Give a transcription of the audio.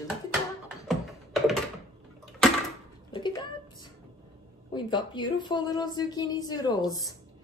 Look at that. Look at that. We've got beautiful little zucchini zoodles.